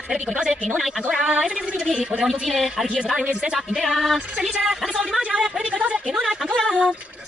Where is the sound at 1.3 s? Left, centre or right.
Right.